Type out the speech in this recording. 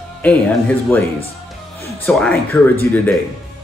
and his ways. So I encourage you today.